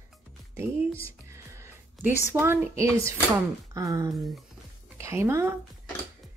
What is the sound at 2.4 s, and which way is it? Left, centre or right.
A woman's voice, centre.